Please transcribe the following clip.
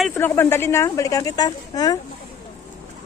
Dito na ako bandalin na. Balikan kita. Ha?